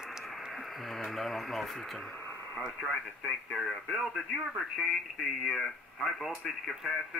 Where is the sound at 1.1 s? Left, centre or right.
Centre.